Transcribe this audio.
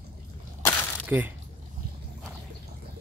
Oke.